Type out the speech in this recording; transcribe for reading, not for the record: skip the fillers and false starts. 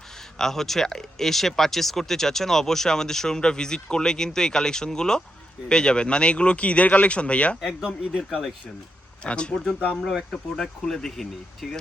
হচ্ছে এসে পারচেস করতে চাচ্ছেন, অবশ্যই আমাদের শোরুমটা ভিজিট করলে কিন্তু এই কালেকশনগুলো পেয়ে যাবেন। মানে এগুলো কি ঈদের কালেকশন ভাইয়া? একদম ঈদের কালেকশন। এখন পর্যন্ত আমরাও একটা প্রোডাক্ট খুলে দেখিনি, ঠিক আছে।